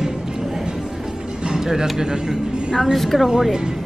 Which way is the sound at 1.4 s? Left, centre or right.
Centre.